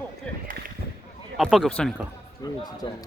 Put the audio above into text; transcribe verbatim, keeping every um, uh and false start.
압박이 없으니까. 저희 진짜.